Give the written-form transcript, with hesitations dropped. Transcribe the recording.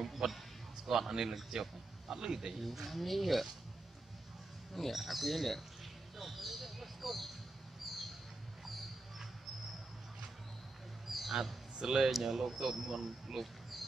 បិទស្គាត់អានេះនឹងជប់អត់លឺទេ នេះនេះអាពីនេះ អាចសលេងលោកសូត្រមន្តលោក។